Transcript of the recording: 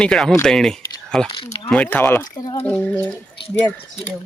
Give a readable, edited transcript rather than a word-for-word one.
નીકળ્યા હું તૈણી. હાલો મોજ થવાલો. બે.